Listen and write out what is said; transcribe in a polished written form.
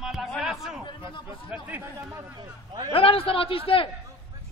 Έλα ρε, σταματήστε!